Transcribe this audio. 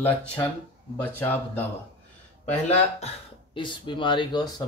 लक्षण, बचाव, दवा। पहला, इस बीमारी को।